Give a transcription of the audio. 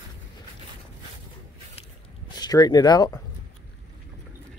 Straighten it out.